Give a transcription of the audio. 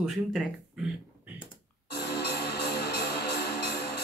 Слушаем трек.